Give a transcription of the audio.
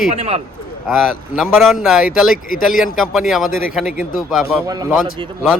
Number 1 Italian company আমাদের এখানে কিন্তু লঞ্চ।